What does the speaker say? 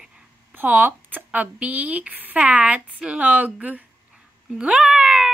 Popped a big fat slug. Grrr!